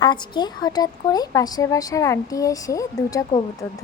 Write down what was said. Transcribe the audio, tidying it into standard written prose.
আজকে হঠাৎ করে পাশের বাসার আন্টি এসে দুটা কবুতর।